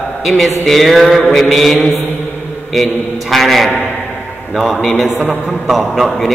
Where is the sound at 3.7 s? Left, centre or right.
Left.